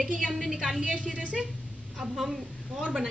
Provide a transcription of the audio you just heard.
देखिए ये हमने निकाल लिया शीरे से। अब हम और बनाएंगे।